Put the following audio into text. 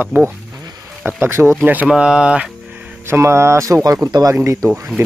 Takbo. At pagsuot niya sa mga sukal kung tawagin dito, hindi.